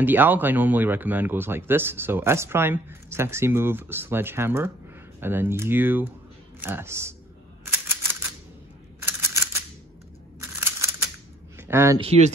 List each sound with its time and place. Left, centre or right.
0.0 s speech: centre
7.7 s typewriter: centre
9.0 s a sound: centre
12.0 s speech: right